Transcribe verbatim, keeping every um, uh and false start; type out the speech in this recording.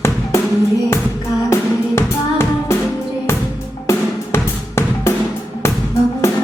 우리가 그린 말들이. 넌.